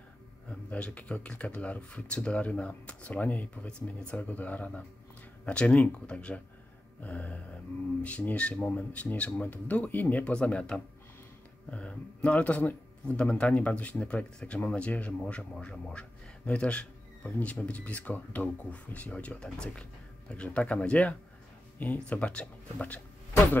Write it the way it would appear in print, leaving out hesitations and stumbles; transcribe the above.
Bodajże kilka dolarów, 3 dolary na Solanie i powiedzmy niecałego dolara na Chainlinku, także silniejszy momentum w dół i mnie pozamiata. No ale to są fundamentalnie bardzo silne projekty, także mam nadzieję, że może, może, może. No i też powinniśmy być blisko dołków, jeśli chodzi o ten cykl. Także taka nadzieja i zobaczymy, zobaczymy. Pozdro.